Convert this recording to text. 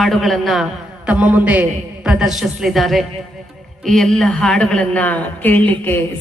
ಹಾಡುಗಳನ್ನ ತಮ್ಮ ಮುಂದೆ ಪ್ರದರ್ಶಿಸಲಿದ್ದಾರೆ. ಈ ಎಲ್ಲ ಹಾಡುಗಳನ್ನ ಕೇಳಲಿಕ್ಕೆ.